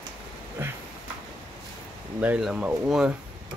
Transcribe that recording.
Đây là mẫu.